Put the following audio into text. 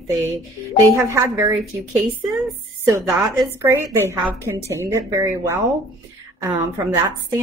They have had very few cases, so that is great. They have contained it very well from that standpoint.